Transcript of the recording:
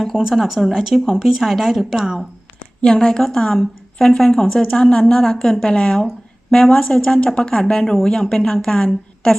ยังคงสนับสนุนอาชีพของพี่ชายได้หรือเปล่า อย่างไรก็ตาม แฟนๆของเซอร์จ้านนั้นน่ารักเกินไปแล้ว แม้ว่าเซอร์จ้านจะประกาศแบรนด์หรูอย่างเป็นทางการ แต่